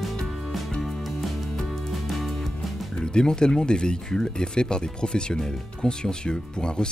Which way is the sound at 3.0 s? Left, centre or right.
Left.